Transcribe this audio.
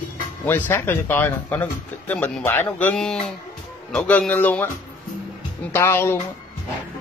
Quay sát ra cho coi nè, coi nó cái mình vải nó gân, nổ gân lên luôn á, to luôn á.